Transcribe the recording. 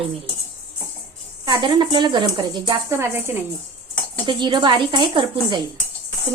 मिरी. साधारण आपल्याला गरम करायचे, जास्त भाजायचे नाही, आता जिरं बारीक आहे, करपून जाईल.